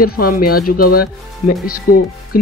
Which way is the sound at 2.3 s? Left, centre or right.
Left.